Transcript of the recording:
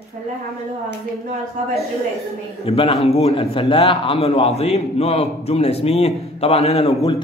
الفلاح عمله عظيم، نوع الخبر جملة اسمية. يبقى أنا هنقول الفلاح عمله عظيم، نوعه جملة اسمية. طبعا أنا لو قلت.